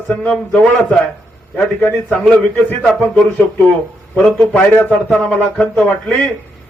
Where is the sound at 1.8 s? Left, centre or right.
Left.